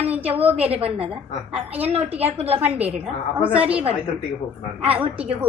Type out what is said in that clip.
ಇಂಚ ಓಬೇರೆ ಬಂದಾಗ ಎನ್ನ ಒಟ್ಟಿಗೆ ಹಾಕುಲ್ಲ ಪಂಡೇರಿಡ ಅವು ಸರಿ ಬರ್ತದೆ. ಒಟ್ಟಿಗೆ ಹೋಗ್ಪುನ. ಒಟ್ಟಿಗೆ.